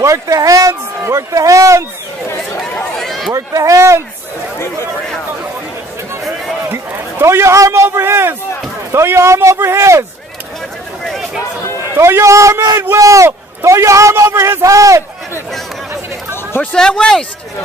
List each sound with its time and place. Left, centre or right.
0.0 s a man's voice: right
2.8 s run: centre
3.3 s a man's voice: right
6.6 s a man's voice: right
12.0 s a man's voice: right
16.7 s speech: centre